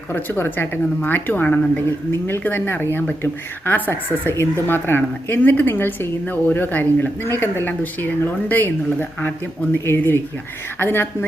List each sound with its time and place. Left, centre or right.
0.1 s speech: left